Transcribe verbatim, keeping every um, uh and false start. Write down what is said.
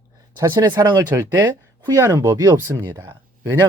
자신의 사랑을 절대 후회하는 법이 없습니다. 왜냐하면